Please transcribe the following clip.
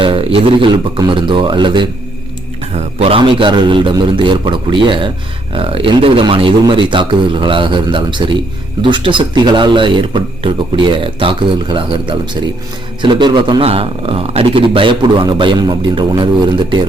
எதிரிகள் பக்கம் இருந்தோ அல்லது பொறாமைக்காரர்களிடமிருந்து ஏற்படக்கூடிய எந்த விதமான எதிர்மறை தாக்குதல்களாக இருந்தாலும் சரி, துஷ்ட சக்திகளால் ஏற்பட்டிருக்கக்கூடிய தாக்குதல்களாக இருந்தாலும் சரி, சில பேர் பார்த்தோம்னா அடிக்கடி பயப்படுவாங்க. பயம் அப்படின்ற உணர்வு இருந்துகிட்டே.